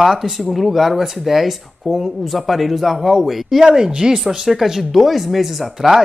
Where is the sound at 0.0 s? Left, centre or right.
Centre.